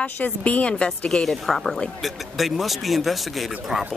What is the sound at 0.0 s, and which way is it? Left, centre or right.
Speech, left.